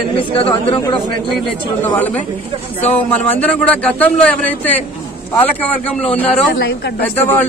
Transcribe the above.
Enemies కాదు, అందరం కూడా ఫ్రెండ్లీ నేచర్ ఉన్న వాళ్ళమే. సో మనం అందరం కూడా గతంలో ఎవరైతే పాలక వర్గంలో ఉన్నారో పెద్దవాళ్ళు.